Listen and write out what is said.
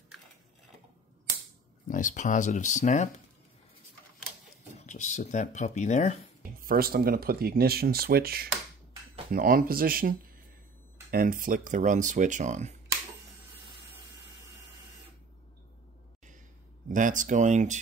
Nice positive snap. Just sit that puppy there. First, I'm going to put the ignition switch in the on position and flick the run switch on. That's going